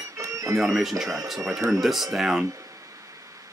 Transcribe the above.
On the automation track. So if I turn this down,